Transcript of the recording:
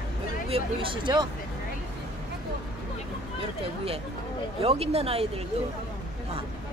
여기 위에 보이시죠? 이렇게 위에 여기 있는 아이들도 다.